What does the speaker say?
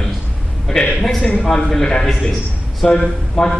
Okay, next thing I'm going to look at is this. So my